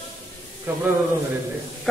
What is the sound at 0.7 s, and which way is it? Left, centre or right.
Speech, centre.